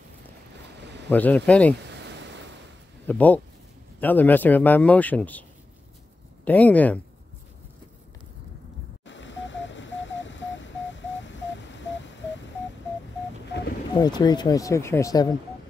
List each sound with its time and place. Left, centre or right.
1.0 s speech: centre
1.8 s a sound: right
3.1 s speech: centre
6.4 s speech: centre
9.0 s radio: left
13.9 s speech: centre